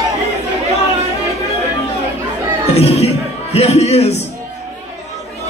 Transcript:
Yeah, he is.